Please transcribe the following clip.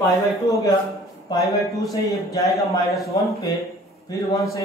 Pi by 2 हो गया, pi by 2 से ये जाएगा -1 पे, फिर 1 से।